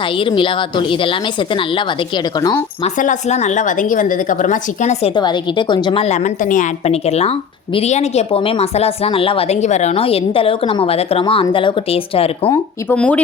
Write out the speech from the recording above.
தயிர், மிளகாத்தூள் இதெல்லாமே சேர்த்து நல்லா வதக்கி எடுக்கணும். மசாலாஸ்லாம் நல்லா வதங்கி வந்ததுக்கப்புறமா சிக்கனை சேர்த்து வதக்கிட்டு கொஞ்சமாக லெமன் தண்ணியை ஆட் பண்ணிக்கலாம். பிரியாணிக்கு எப்போவுமே மசாலாஸ்லாம் நல்லா வதங்கி வரணும். எந்த அளவுக்கு நம்ம வதக்குறோமோ அந்த அளவுக்கு டேஸ்ட்டாக இருக்கும். இப்போ மூடி